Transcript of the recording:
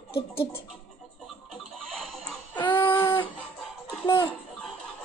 Git git. Aa, gitme.